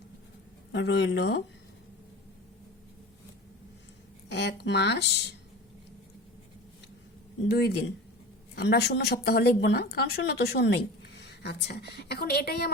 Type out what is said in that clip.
রইল 1 মাস 2 দিন। আমরা শূন্য সপ্তাহ লিখবো না, কারণ শূন্য তো শূন্যই। আচ্ছা, এখন এটাই।